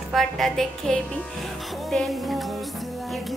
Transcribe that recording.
ପାର୍ଟଟା ଦେଖେଇବି। ଦେନ୍ ମୁଁ।